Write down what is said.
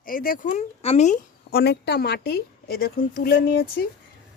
এই দেখুন আমি অনেকটা মাটি এই দেখুন তুলে নিয়েছি।